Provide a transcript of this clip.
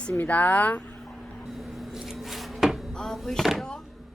있습니다. 아, 보이시죠?